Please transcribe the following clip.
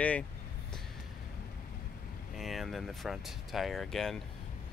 And then the front tire again.